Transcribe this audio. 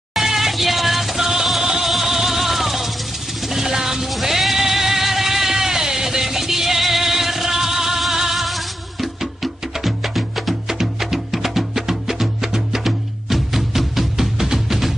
Ellas son las mujeres de mi tierra.